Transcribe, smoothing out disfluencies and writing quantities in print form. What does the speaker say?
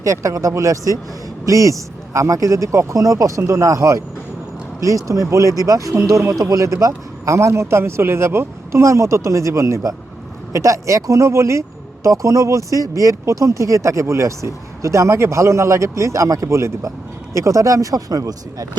একটা কথা বলে আসছি, প্লিজ আমাকে যদি কখনো পছন্দ না হয় প্লিজ তুমি বলে দিবা, সুন্দর মতো বলে দিবা, আমার মতো আমি চলে যাব, তোমার মতো তুমি জীবন নিবা। এটা এখনও বলি, তখনও বলছি, বিয়ের প্রথম থেকে তাকে বলে আসছি, যদি আমাকে ভালো না লাগে প্লিজ আমাকে বলে দিবা। এ কথাটা আমি সবসময় বলছি।